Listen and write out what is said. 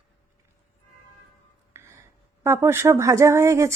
পাঁপড় সব ভাজা হয়ে গেছে।